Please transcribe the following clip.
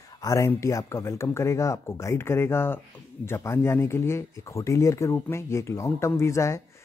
RIMT आपका welcome करेगा, आपको गाइड करेगा जापान जाने के लिए एक होटेलियर के रूप में। ये एक long term visa है।